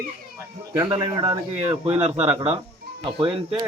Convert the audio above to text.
పెండలు వేయడానికి పోయినారు సార్. అక్కడ పోయింటే.